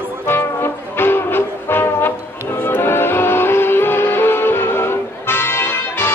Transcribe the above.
(no speech)